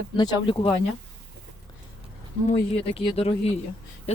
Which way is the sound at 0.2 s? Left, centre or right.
Centre.